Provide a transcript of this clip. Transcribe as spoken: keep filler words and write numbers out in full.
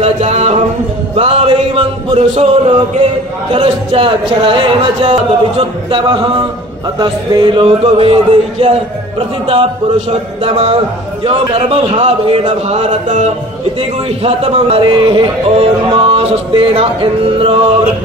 चाहं द्वावैवं पुरुषो लोके क्षरश्चाक्षर एव च तपिचोत्तमः। अतस्मै लोकवेदै च प्रथिता पुरुषोत्तम यो सर्वभावेन भारत इति गुह्यतमं हरेः। ॐ मा स्वस्तेन इन्द्रो।